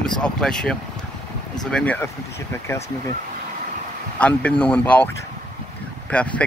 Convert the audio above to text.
Ist auch gleich hier. Also wenn ihr öffentliche Verkehrsmittel Anbindungen braucht, perfekt.